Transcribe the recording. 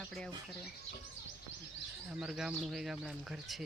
આપણે આવું કરે. અમારું ગામડું હોય, ગામડાનું ઘર છે.